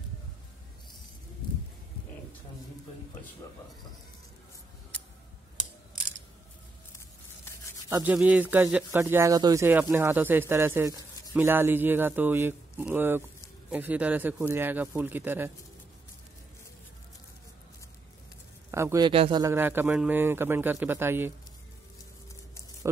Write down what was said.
ठंडी पड़ी पछुआ। अब जब ये कट जाएगा तो इसे अपने हाथों से इस तरह से मिला लीजिएगा तो ये इसी तरह से खुल जाएगा फूल की तरह। आपको ये कैसा लग रहा है कमेंट में कमेंट करके बताइए।